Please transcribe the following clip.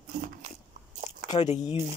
Cody, you.